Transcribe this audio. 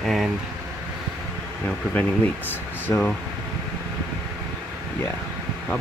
And, you know, preventing leaks. So yeah.